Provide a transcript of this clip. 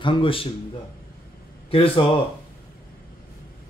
한 것입니다. 그래서.